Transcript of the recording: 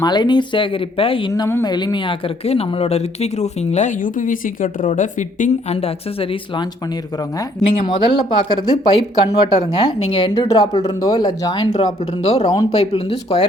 மழைநீர் சேகரிப்பை இன்னமும் எளிமையாக்கிறதுக்கு நம்மளோட Rithvik ரூஃபிங்கில் UPVC கட்டரோட fitting and accessories launch பண்ணியிருக்கிறோங்க. நீங்கள் முதல்ல பார்க்குறது பைப் கன்வெர்ட்டருங்க. நீங்கள் எண்டு ட்ராப்பில் இருந்தோ இல்லை ஜாயிண்ட் ட்ராப்பில் இருந்தோ ரவுண்ட் பைப்லேருந்து ஸ்கொயர்